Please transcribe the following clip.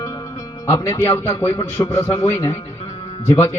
આપને ત્યાં આવતા કોઈ પણ શુભ પ્રસંગ હોય ને, જેવા કે.